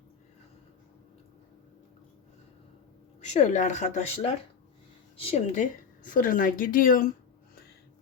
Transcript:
Şöyle arkadaşlar. Şimdi fırına gidiyorum.